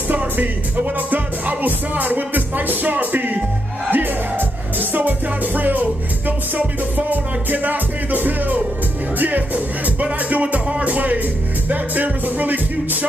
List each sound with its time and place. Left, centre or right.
0.1 s music: right